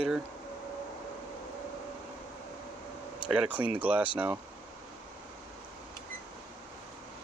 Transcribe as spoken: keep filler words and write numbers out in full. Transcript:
I gotta clean the glass now.